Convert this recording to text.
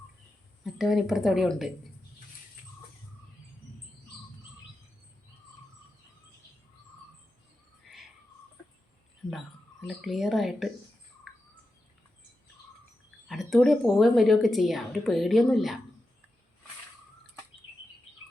മറ്റവൻ ഇപ്പുറത്ത് എവിടെയുണ്ട്. കണ്ടോ, നല്ല ക്ലിയറായിട്ട് അടുത്തൂടെ പോവുകയും വരികയൊക്കെ ചെയ്യാം. ഒരു പേടിയൊന്നുമില്ല.